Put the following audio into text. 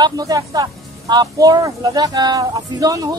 Note asta apor ladak a-season ahut.